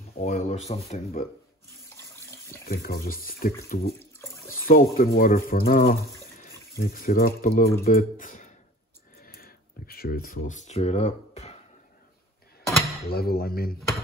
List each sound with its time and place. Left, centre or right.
0.1 s speech: left
2.0 s water: centre
2.6 s speech: left
4.0 s bathtub: centre
4.6 s speech: left
9.2 s a sound: left
10.5 s speech: left
13.1 s speech: left
13.7 s speech: centre